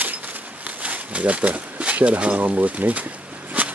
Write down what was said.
I got the shed hound with me.